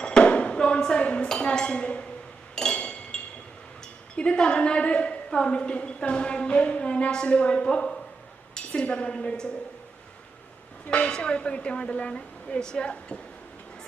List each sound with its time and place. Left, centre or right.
0.0 s clink: centre
4.1 s a woman's voice: centre
10.8 s a woman's voice: centre